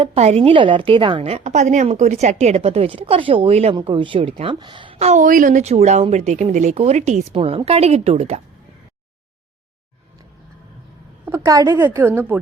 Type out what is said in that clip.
പരിഞ്ഞിലുലർത്തിയതാണ്. അപ്പോൾ അതിനെ നമുക്കൊരു ചട്ടി അടുപ്പത്ത് വെച്ചിട്ട് കുറച്ച് ഓയിൽ നമുക്ക് ഒഴിച്ചു കൊടുക്കാം. ആ ഓയിലൊന്ന് ചൂടാവുമ്പോഴത്തേക്കും ഇതിലേക്ക് 1 ടീസ്പൂണോളം കടുകിട്ട് കൊടുക്കാം. അപ്പോൾ കടുകൊക്കെ ഒന്ന്